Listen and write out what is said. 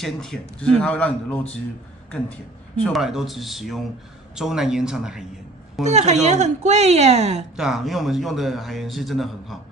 鲜甜，就是它会让你的肉汁更甜，所以我后来都只使用洲南盐场的海盐。这个海盐很贵耶。对啊，因为我们用的海盐是真的很好。